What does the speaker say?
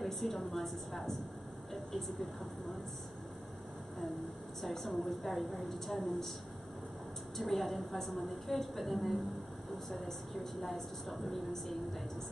Pseudonymisers about is a good compromise. So if someone was very, very determined to re-identify someone, they could, but then also there's security layers to stop them even seeing the data.